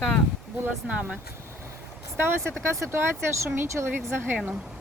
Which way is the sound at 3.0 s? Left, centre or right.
Right.